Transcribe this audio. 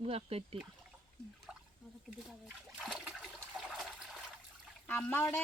Bucket. അമ്മ അവിടെ.